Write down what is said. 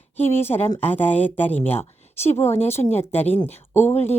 히위 사람 아다의 딸이며 시브온의 손녀딸인 오홀리.